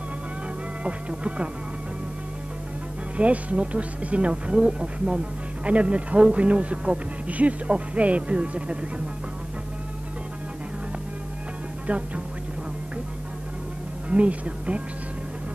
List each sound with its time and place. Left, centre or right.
0.8 s speech: right
3.2 s speech: right
11.9 s speech: right
14.0 s speech: right